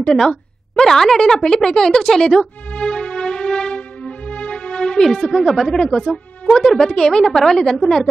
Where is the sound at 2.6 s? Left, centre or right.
Left.